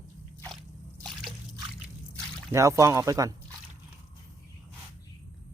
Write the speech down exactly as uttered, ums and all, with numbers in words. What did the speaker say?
เดี๋ยวเอาฟองออกไปก่อน